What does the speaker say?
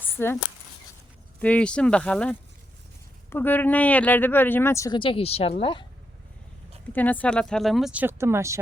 Büyüsün bakalım. Bu görünen yerlerde böylece çıkacak inşallah. Bir tane salatalığımız çıktı maşallah.